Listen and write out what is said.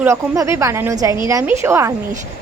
রকমভাবে বানানো যায়, নিরামিষ ও আমিষ।